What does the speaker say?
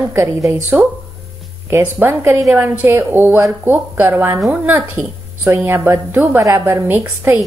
કરી દઈશું. ગેસ બંધ કરી દેવાનું છે, ઓવરકુક કરવાનું નથી. સો અહીંયા બધું બરાબર મિક્સ થઈ.